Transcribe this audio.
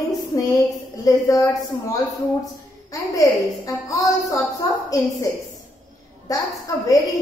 Snakes, lizards, small fruits and berries and all sorts of insects. That's a very